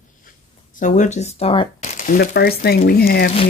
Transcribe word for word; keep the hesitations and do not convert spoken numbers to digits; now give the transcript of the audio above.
So we'll just start. The first thing we have here.